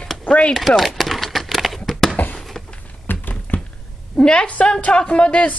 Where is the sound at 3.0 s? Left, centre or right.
Left.